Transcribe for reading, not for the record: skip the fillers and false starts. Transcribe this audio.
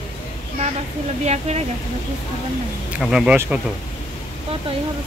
বাবা ছিল, বিয়া করে গেছে, খোঁজ খবর নাই। আপনার বয়স কত? কতই হবে?